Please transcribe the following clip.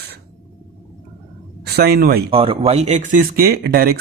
sin y और y axis के direction.